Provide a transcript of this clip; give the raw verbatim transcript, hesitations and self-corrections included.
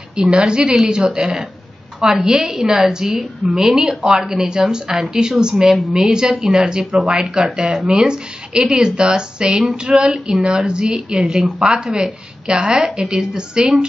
Energy release होते हैं और ये energy many organisms and tissues में major energy provide करते हैं। Means it is the central energy yielding pathway. क्या है? It is the central.